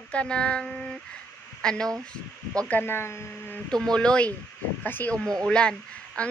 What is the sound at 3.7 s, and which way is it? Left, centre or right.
Speech, centre.